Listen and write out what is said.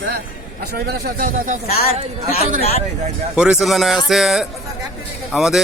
পরিচালনায় আছে আমাদের।